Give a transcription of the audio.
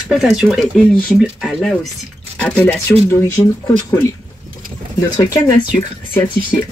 Plantation est éligible à l'AOC, appellation d'origine contrôlée. Notre canne à sucre, certifiée.